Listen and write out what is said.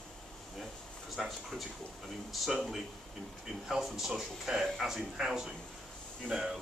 Yeah? Because that's critical. And certainly in health and social care, as in housing, you know,